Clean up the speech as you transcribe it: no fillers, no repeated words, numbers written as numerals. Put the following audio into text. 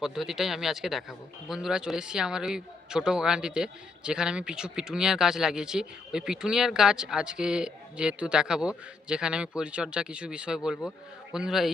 পদ্ধতিটাই আমি আজকে দেখাবো। বন্ধুরা, চলে এসেছি আমার ওই ছোটো বাগানটিতে, যেখানে আমি কিছু পিটুনিয়ার গাছ লাগিয়েছি। ওই পিটুনিয়ার গাছ আজকে যেহেতু দেখাবো, যেখানে আমি পরিচর্যা কিছু বিষয় বলবো। বন্ধুরা, এই